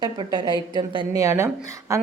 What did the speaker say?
ഇഷ്ടപ്പെട്ട ഒരു ഐറ്റം തന്നെയാണ്.